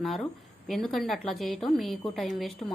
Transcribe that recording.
ఎందుకంటే అట్లా చేయటం మీకు టైం వేస్ట్.